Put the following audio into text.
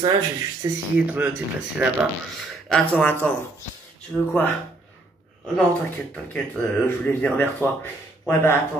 Ça, j'ai juste essayé de me déplacer là-bas. Attends, attends. Tu veux quoi? Non, t'inquiète, t'inquiète, je voulais venir vers toi. Ouais, bah attends.